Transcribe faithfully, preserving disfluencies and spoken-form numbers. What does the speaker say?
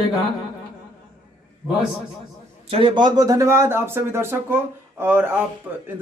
बस। चलिए, बहुत बहुत धन्यवाद आप सभी दर्शक को और आप।